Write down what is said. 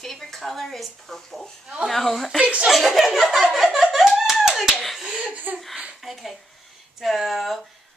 Favorite color is purple. No. Okay. Okay. So.